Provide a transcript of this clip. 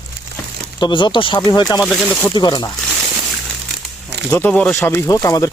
তবে যত সাপই হোক আমাদের কিন্তু ক্ষতি করে না, যত বড় সাপই হোক আমাদের।